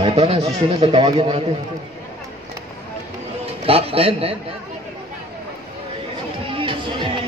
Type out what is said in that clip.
Ito na, susunod na tawagin natin. Top 10.